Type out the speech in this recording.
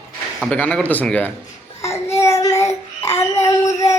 আপনি কান্না করতেছেন কে?